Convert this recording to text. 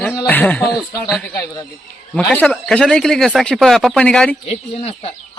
पाऊस काढ होते काय बरं. मग कशाला कशाला ऐकली का साक्षी पप्पानी गाडी? ऐकली नसता.